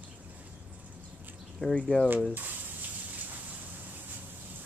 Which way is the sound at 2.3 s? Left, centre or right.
Right.